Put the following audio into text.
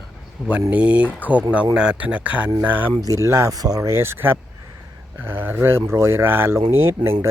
วันนี้โคกหนองนาธนาคารน้ำวิลล่าฟอเรสต์ครับ เริ่มโรยราลงนิดหนึ่งโดย